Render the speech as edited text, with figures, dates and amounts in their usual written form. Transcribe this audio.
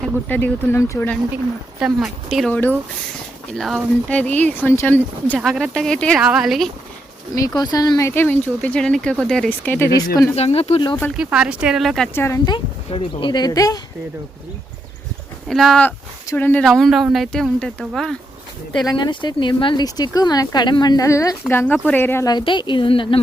గుట్ట దిగుతున్నాం చూడండి, మొత్తం మట్టి రోడ్డు ఇలా ఉంటుంది. కొంచెం జాగ్రత్తగా అయితే రావాలి. మీకోసం అయితే మేము చూపించడానికి కొద్దిగా రిస్క్ అయితే తీసుకున్నాం. గంగాపూర్ లోపలికి ఫారెస్ట్ ఏరియాలోకి వచ్చారంటే ఇదైతే ఇలా చూడండి, రౌండ్ రౌండ్ అయితే ఉంటుంది తోవా. తెలంగాణ స్టేట్ నిర్మల్ డిస్టిక్, మన కడెం మండల్ గంగాపూర్ ఏరియాలో అయితే ఇది ఉందన్నమాట.